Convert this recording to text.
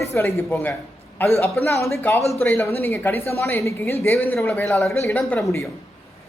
வேலைக்கு போங்க. அது அப்போ தான் வந்து காவல்துறையில் வந்து நீங்கள் கணிசமான எண்ணிக்கையில் தேவேந்திர குல வேளாளர்கள் இடம்பெற முடியும்.